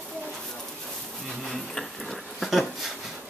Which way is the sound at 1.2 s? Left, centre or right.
Centre.